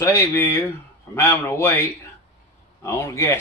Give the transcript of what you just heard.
Save you from having to wait on a gas.